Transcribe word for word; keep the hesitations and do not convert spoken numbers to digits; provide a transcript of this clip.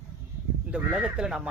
இந்த உலகத்தில் நம்ம.